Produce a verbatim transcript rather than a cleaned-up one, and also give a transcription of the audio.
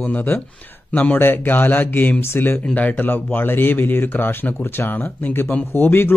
പോകുന്നത് നമ്മുടെ ഗാല ഗെയിംസിൽ ഉണ്ടായിട്ടുള്ള വളരെ വലിയൊരു ക്രാഷിനെ കുറിച്ചാണ്. നിങ്ങൾക്കിപ്പം ഹോബി.